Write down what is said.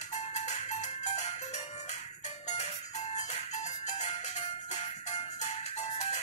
(no speech)